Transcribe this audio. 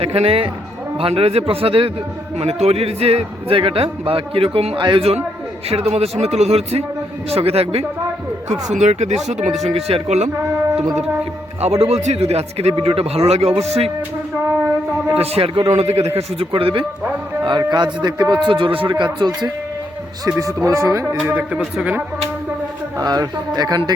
এখানে ভান্ডারের যে প্রসাদের মানে তৈরির যে জায়গাটা বা কীরকম আয়োজন সেটা তোমাদের সামনে তুলে ধরছি, সঙ্গে থাকবে। খুব সুন্দর একটা দৃশ্য তোমাদের সঙ্গে শেয়ার করলাম। তোমাদের আবারও বলছি, যদি আজকের এই ভিডিওটা ভালো লাগে অবশ্যই এটা শেয়ার করে অন্যদিকে দেখার সুযোগ করে দেবে। আর কাজ দেখতে পাচ্ছ, জোরে সোরে কাজ চলছে, সে দৃশ্য তোমাদের সঙ্গে এই যে দেখতে পাচ্ছ এখানে। আর এখানটা।